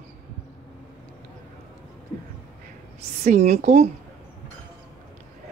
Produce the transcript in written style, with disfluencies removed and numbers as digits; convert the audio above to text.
5.